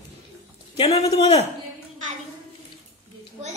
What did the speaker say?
क्या नाम है तुम्हारा?